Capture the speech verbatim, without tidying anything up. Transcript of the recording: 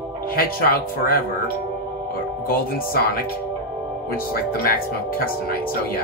Hedgehog Forever, or Golden Sonic, which is like the maximum custom night. So yeah.